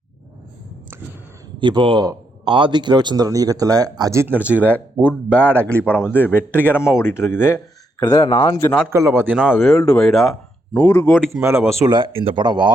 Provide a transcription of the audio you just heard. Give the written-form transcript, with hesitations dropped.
இப்போது ஆதிக் ரவிச்சந்திரன் இயக்கத்தில் Ajith நடிச்சுக்கிற good bad ugly படம் வந்து வெற்றிகரமாக ஓடிட்டு இருக்குது. கிட்டத்தட்ட 4 நாட்களில் பார்த்தீங்கன்னா வேர்ல்டு வைடாக 100 கோடிக்கு மேலே வசூலை இந்த படம்.